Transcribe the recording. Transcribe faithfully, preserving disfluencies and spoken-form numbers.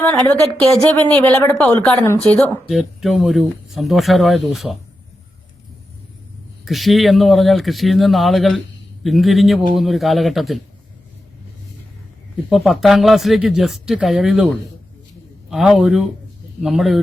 Advocate K J Benny വിളവെടുപ്പ് ഉദ്ഘാടനം ചെയ്തു. ഏറ്റവും ഒരു സന്തോഷകരമായ ദിവസമാണ്. കൃഷി എന്ന് പറഞ്ഞാൽ കൃഷിയിൽ നിന്ന് ആളുകൾ പിന്തിരിഞ്ഞു പോകുന്ന ഒരു കാലഘട്ടത്തിൽ ഇപ്പോൾ പത്താം ക്ലാസ്സിലേക്ക് ജസ്റ്റ് കയറിയതേ ഉള്ളൂ. ആ ഒരു നമ്മുടെ.